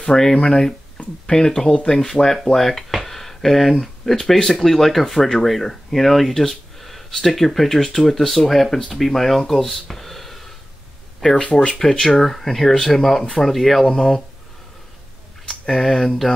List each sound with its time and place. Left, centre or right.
0.1 s speech: left
3.1 s a sound: centre
3.8 s speech: centre
11.8 s speech: centre
15.6 s speech: centre